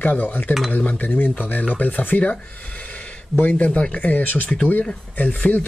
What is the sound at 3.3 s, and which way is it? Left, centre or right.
Speech, left.